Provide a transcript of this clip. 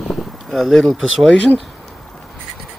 A little persuasion.